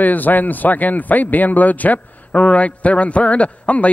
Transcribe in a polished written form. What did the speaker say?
Is in second, Fabian Blue Chip right there in third. On the